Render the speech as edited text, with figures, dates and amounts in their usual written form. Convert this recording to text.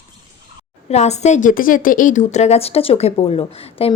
রাস্তায় যেতে যেতে এই ধুতরা গাছটা চোখে পড়লো, তাই।